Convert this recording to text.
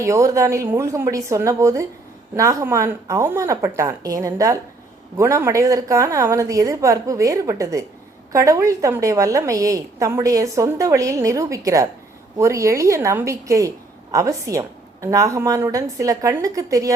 யோர்தானில் மூழ்கும்படி சொன்னபோது நாகமான் அவமானப்பட்டான். ஏனென்றால் குணமடைவதற்கான அவனது எதிர்பார்ப்பு வேறுபட்டது. கடவுள் தம்முடைய வல்லமையை தம்முடைய சொந்த வழியில் நிரூபிக்கிறார். ஒரு எளிய நம்பிக்கை அவசியம். நாகமானுடன் சில கண்ணுக்கு தெரியாத